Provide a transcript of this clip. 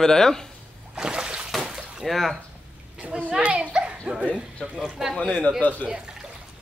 Wieder her? Ja. Nein. Nein, ich hab noch Portemonnaie in der Tasche.